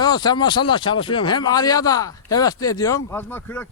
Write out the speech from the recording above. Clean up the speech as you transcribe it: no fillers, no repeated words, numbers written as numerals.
Yok sen maşallah çalışıyorsun. Hem arıya da heves ediyorsun. Kazma kürek.